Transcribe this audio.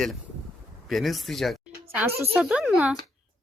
Beni ıslayacak. Sen susadın mı?